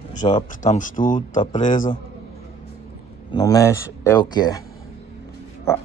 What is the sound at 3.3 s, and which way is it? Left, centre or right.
Speech, centre.